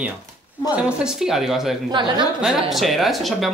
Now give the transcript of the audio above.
Siamo stati sfigati con la Salernitana. No, line-up c'era, adesso abbiamo.